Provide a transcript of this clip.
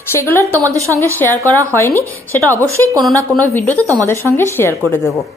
সেগুলো তোমাদের সঙ্গে শেয়ার করা হয়নি, সেটা অবশ্যই কোনো না কোনো ভিডিওতে তোমাদের সঙ্গে শেয়ার করে দেবো।